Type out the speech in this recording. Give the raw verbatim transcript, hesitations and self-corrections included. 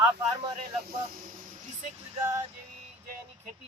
આ ફાર્મરે લગભગ ત્રીસેક વીઘા જેવી જે એની ખેતી.